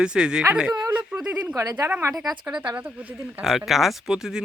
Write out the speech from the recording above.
হয়েছে যে এখানে আরে তুমি বলে প্রতিদিন করে, যারা মাঠে কাজ করে তারা তো প্রতিদিন কাজ করে। কাজ প্রতিদিন।